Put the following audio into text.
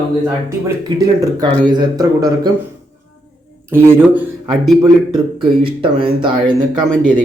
അടിപൊളി കിടിലൻ ട്രിക്കാണ് ഗൈസ്. എത്ര കൂട്ടർക്കും ഈ ഒരു അടിപൊളി ട്രിക്ക് ഇഷ്ടമായെന്ന് താഴെ നിന്ന് കമൻറ്റ് ചെയ്തേക്കുക.